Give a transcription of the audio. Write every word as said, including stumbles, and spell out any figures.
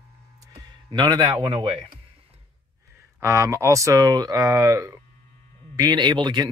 None of that went away. Um, also, uh, being able to get